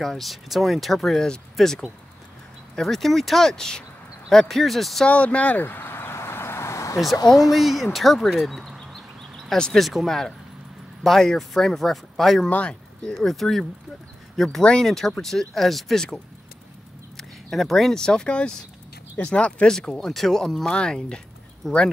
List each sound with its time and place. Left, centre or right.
0.0 s speech: centre
5.0 s vehicle: left
7.5 s a sound: centre
9.8 s speech: centre
12.4 s speech: left
13.1 s speech: centre
14.6 s speech: centre
14.9 s speech: centre
17.2 s speech: centre
21.6 s speech: centre